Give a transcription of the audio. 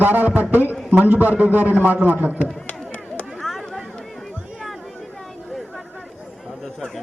గారాలపట్టి మంజు భార్గవి గారు రెండు మాటలు మాట్లాడతారు.